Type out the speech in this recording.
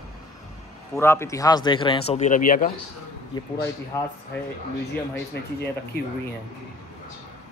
पूरा आप इतिहास देख रहे हैं सऊदी अरबिया का, ये पूरा इतिहास है, म्यूजियम है, इसमें चीज़ें रखी हुई हैं।